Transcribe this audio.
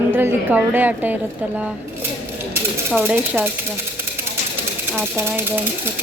ಅದರಲ್ಲಿ ಕವಡೆ ಆಟ ಇರುತ್ತಲ್ಲ, ಕವಡೆ ಶಾಸ್ತ್ರ, ಆ ಥರ ಇದೆ ಅನಿಸುತ್ತೆ.